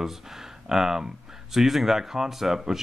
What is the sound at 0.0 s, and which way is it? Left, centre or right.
Speech, centre.